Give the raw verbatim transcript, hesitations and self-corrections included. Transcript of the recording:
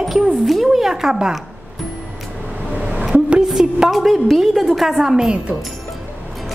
Que o vinho ia acabar. Um principal bebida do casamento.